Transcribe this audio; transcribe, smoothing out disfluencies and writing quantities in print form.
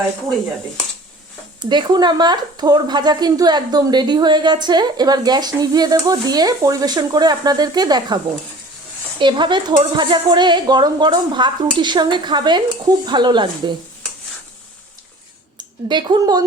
পুড়ে যাবে। দেখুন আমার থোর ভাজা কিন্তু একদম রেডি হয়ে গেছে। এবার গ্যাস নিভিয়ে দেবো, দিয়ে পরিবেশন করে আপনাদেরকে দেখাবো। এভাবে থোর ভাজা করে গরম গরম ভাত রুটির সঙ্গে খাবেন, খুব ভালো লাগবে। দেখুন।